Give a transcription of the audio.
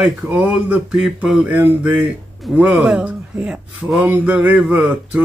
Like all the people in the world, from the river to